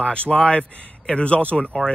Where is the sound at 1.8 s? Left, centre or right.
Right.